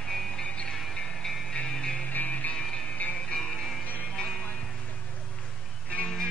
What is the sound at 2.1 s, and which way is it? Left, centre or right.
Music, left.